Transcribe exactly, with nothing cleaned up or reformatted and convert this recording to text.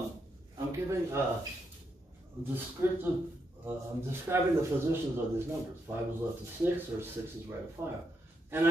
I'm giving a descriptive, uh, I'm describing the positions of these numbers. Five is left of six, or six is right of five. And